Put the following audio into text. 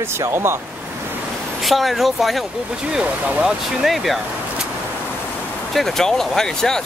是桥嘛，上来之后发现我过不去，我操！我要去那边，这可糟了，我还给下去。